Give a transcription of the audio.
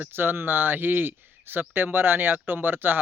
अडचण नाही. सप्टेंबर आणि ऑक्टोबरचा.